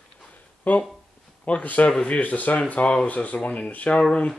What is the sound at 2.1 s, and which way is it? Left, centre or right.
Speech, left.